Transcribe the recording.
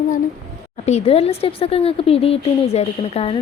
അപ്പോൾ ഇതുവരെയുള്ള സ്റ്റെപ്സൊക്കെ നിങ്ങൾക്ക് പിടി കിട്ടിയെന്ന് വിചാരിക്കണം. കാരണം.